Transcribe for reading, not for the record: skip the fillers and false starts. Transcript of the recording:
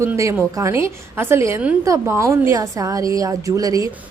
ఉందేమో కానీ అసలు ఎంత బాగుంది ఆ శారీ, ఆ జ్యువెలరీ.